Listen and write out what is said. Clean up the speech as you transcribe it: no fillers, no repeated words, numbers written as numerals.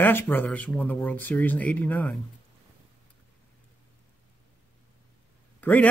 Bash Brothers won the World Series in '89. Great.